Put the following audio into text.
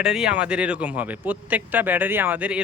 Battery আমাদের এরকম হবে, প্রত্যেকটা ব্যাটারি আমাদের।